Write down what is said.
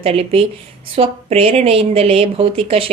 ತಲುಪಿ ಸ್ವಪ್ರೇರಣೆಯಿಂದಲೇ ಭೌತಿಕ.